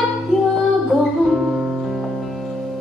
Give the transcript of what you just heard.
You're gone.